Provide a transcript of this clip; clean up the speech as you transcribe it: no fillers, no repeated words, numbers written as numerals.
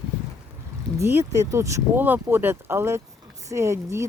Діти, тут школа поряд, але це діти.